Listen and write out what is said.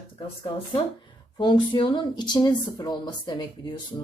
Az kalsın. Fonksiyonun içinin sıfır olması demek biliyorsunuz.